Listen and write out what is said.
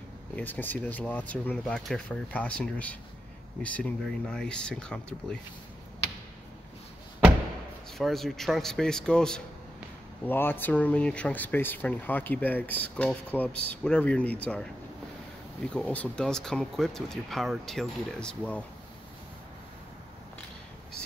You guys can see there's lots of room in the back there for your passengers. You're sitting very nice and comfortably. As far as your trunk space goes, lots of room in your trunk space for any hockey bags, golf clubs, whatever your needs are. The vehicle also does come equipped with your power tailgate as well.